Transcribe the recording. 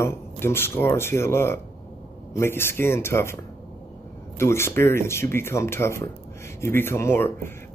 Them scars heal up, make your skin tougher. Through experience, you become tougher. You become more.